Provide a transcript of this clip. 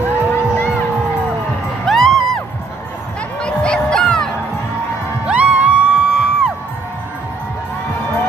That's my sister! Woo!